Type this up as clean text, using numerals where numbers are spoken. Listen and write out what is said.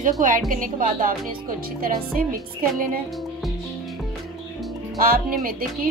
चीज़ों को ऐड करने के बाद आपने इसको अच्छी तरह से मिक्स कर लेना है। आपने मैदे की